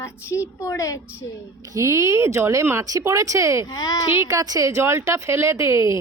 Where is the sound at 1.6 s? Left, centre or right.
Right.